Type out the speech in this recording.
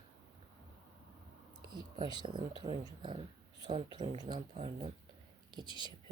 İlk başladığım turuncudan, son turuncudan pardon, geçiş yapıyorum.